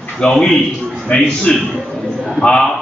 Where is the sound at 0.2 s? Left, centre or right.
Centre.